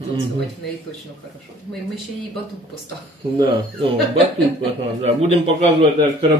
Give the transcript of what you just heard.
Танцювати в неї точно хорошо. Ми ще їй батут поставили. Да, о, батут, ага, да. Будемо показувати, як.